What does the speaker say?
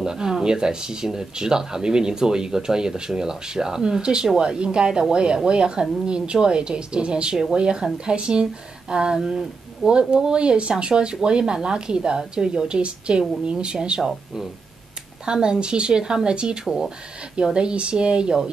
呢，你也在悉心的指导他们，因为您作为一个专业的声乐老师啊。嗯，这是我应该的，我也很 enjoy 这件事，我也很开心。我也想说，我也蛮 lucky 的，就有这五名选手。他们其实他们的基础有的一些有。